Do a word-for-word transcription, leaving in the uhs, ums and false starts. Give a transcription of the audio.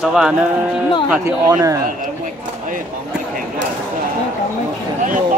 Tao vào nó thả thì on nè.